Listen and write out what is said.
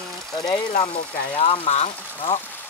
Ở đây là một cái máng đó.